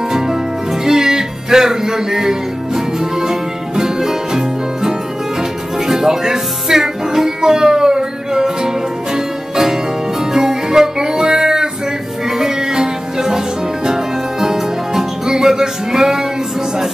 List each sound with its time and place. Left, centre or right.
0.8 s music: centre